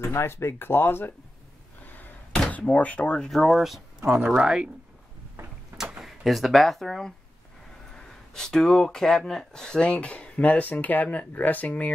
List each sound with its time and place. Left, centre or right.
0.0 s speech: left
1.9 s door: left
2.5 s speech: left
3.2 s speech: centre
5.8 s speech: centre; by 11.9 s left